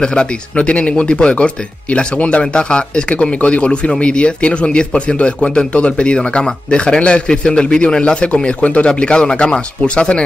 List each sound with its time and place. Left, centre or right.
0.0 s speech: left
0.6 s speech: left